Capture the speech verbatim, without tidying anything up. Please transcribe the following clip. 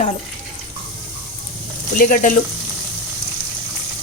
చాలు. ఉల్లిగడ్డలు.